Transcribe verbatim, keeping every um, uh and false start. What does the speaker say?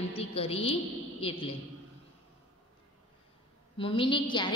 વિનંતી કરી એટલે. મમ્મીને ક્યારે.